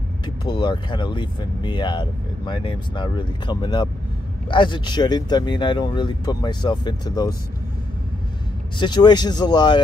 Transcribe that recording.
People are kind of leaving me out of it. My name's not really coming up, as it shouldn't. I mean, I don't really put myself into those situations a lot.